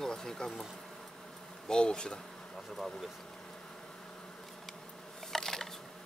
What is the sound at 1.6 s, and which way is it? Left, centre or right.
Speech, centre.